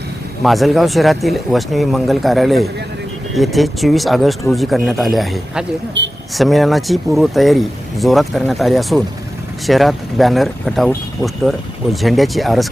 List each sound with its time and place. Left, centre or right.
0.4 s speech: centre
6.0 s speech: right
6.3 s speech: centre